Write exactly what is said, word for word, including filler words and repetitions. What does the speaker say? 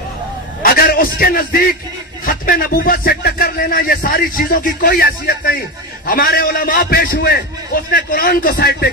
अगर उसके नजदीक खत्म नबूवत से टक्कर लेना, ये सारी चीजों की कोई हैसियत नहीं। हमारे उलमा पेश हुए, उसने कुरान को साइड पे।